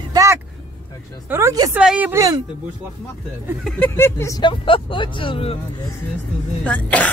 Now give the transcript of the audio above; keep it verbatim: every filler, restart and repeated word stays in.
Так, Так, сейчас руки свои, блин. Ты будешь лохматая, блин. Еще получишь. А, да, с места.